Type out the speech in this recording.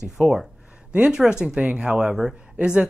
The interesting thing, however, is that